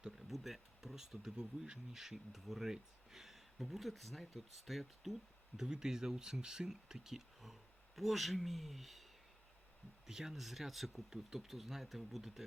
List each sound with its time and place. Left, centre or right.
0.0 s speech: centre
5.5 s speech: centre
10.1 s speech: centre